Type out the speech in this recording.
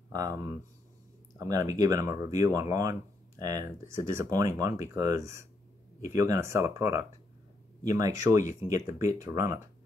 I'm going to be giving them a review online, and it's a disappointing one because if you're going to sell a product, you make sure you can get the bit to run it.